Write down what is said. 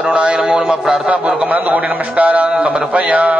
वरुणाय नमो नमः। प्रार्थना पूर्वकम अनंत कोटि नमस्कारान् समर्पयामि।